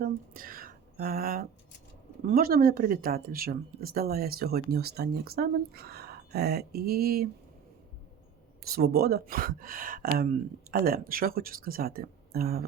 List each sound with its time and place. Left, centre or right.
0.0 s a sound: right
2.2 s speech: right
8.6 s speech: right